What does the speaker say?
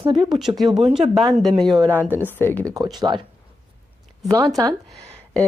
1,5 yıl boyunca ben demeyi öğrendiniz sevgili koçlar. Zaten.